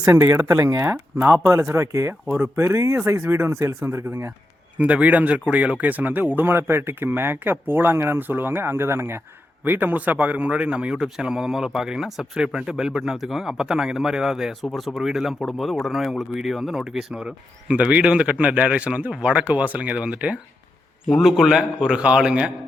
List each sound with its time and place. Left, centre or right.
1.2 s speech: right
1.7 s speech: right
2.4 s speech: right
4.8 s speech: right
9.6 s a man's voice: right; by 17.3 s centre
17.7 s a man's voice: right
21.2 s a man's voice: centre